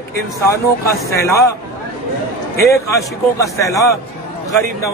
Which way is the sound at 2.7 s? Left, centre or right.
Centre.